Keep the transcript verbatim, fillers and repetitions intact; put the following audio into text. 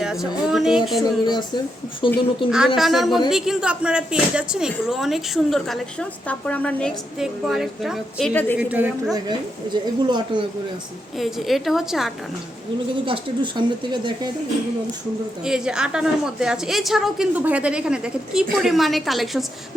আচ্ছা, অনেক সুন্দর। আছে, খুব সুন্দর নতুন ডিজাইন আসছে আট আনার একবারে। মধ্যেই কিন্তু আপনারা পেয়ে যাচ্ছেন এগুলো, অনেক সুন্দর কালেকশন। তারপর আমরা নেক্সট দেখবো আরেকটা, এটা দেখি ভাই এটা একটু আমরা। দেখাই, এই যে এগুলো আটানা করে আছে। এই যে এটা হচ্ছে আট আনা। এগুলো কিন্তু গাছটা একটু সামনের থেকে দেখাই দেন, এগুলো অনেক সুন্দর কাজ। এই যে আট আনার মধ্যে আছে। এছাড়াও কিন্তু ভাইয়াদের এখানে দেখেন কি পরিমাণে কালেকশন।